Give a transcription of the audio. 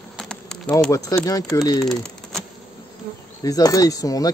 Là, on voit très bien que les abeilles sont en